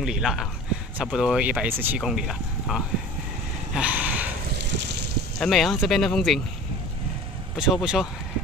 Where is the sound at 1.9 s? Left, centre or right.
Centre.